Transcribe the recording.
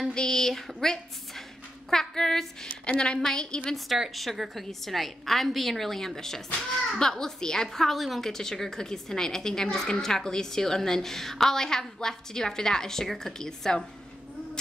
The Ritz crackers, and then I might even start sugar cookies tonight. I'm being really ambitious, but we'll see. I probably won't get to sugar cookies tonight. I think I'm just going to tackle these two, and then all I have left to do after that is sugar cookies. So.